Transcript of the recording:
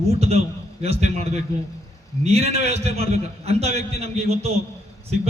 ಊಟದ ವ್ಯವಸ್ಥೆ ಮಾಡಬೇಕು, ನೀರಿನ ವ್ಯವಸ್ಥೆ ಮಾಡಬೇಕು. ಅಂತ ವ್ಯಕ್ತಿ ನಮ್ಗೆ ಇವತ್ತು ಸಿಗ್ಬೇಕು.